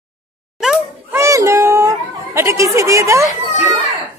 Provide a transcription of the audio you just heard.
দাও, হ্যালো, একটা কিসি দিয়ে দাও।